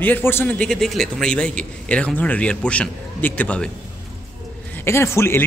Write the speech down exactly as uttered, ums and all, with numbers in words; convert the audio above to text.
রিয়ার পোর্শনের দিকে দেখলে তোমরা এই বাইকে এরকম ধরনের রিয়ার পোর্শন দেখতে পাবে। এখানে ফুল।